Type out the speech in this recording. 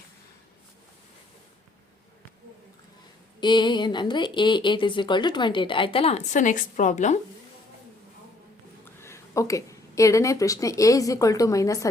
A N ಅಂದರೆ a 8 is equal to 28 ಆಯ್ತಲ್ಲ. So next problem. Okay, ಎರಡನೇ ಪ್ರಶ್ನೆ, a is equal to minus.